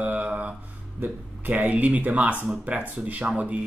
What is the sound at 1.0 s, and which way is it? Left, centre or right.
Speech, right.